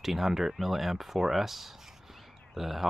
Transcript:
1500 milliamp 4S, the